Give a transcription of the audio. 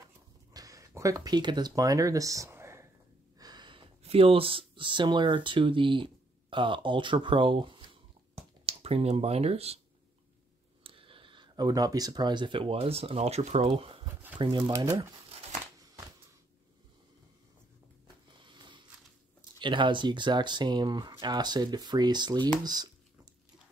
Quick peek at this binder. This feels similar to the Ultra Pro premium binders. I would not be surprised if it was an Ultra Pro premium binder. It has the exact same acid-free sleeves.